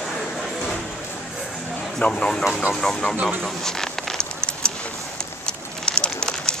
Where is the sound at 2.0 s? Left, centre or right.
Centre.